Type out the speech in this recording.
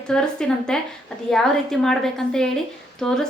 ತೋರಿಸ್ತೀನಂತೆ. ಅದು ಯಾವ ರೀತಿ ಮಾಡಬೇಕಂತ ಹೇಳಿ.